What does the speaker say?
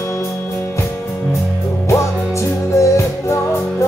What do they know?